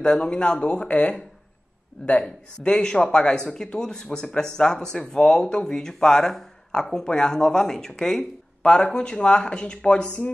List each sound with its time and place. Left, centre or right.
0.0 s speech: centre